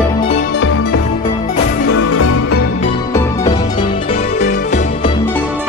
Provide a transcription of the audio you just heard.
(no speech)